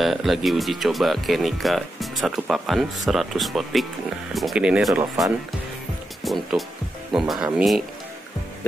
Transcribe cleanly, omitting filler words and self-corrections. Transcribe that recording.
Lagi uji coba Kenika satu papan 100 watt peak. Nah, mungkin ini relevan untuk memahami.